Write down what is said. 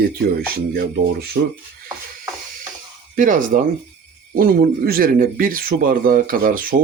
Yetiyor işin doğrusu. Birazdan unumun üzerine bir su bardağı kadar soğuk